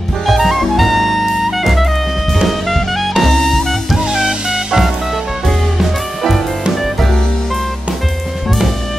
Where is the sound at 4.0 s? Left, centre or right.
Centre.